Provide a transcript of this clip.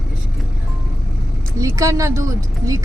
Liquor না দুধ?